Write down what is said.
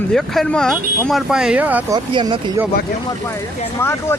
દેખાયમાં અમાર પાસે છે, આ તો અત્યારે નથી જો, બાકી અમાર પાસે સ્માર્ટ વોચ.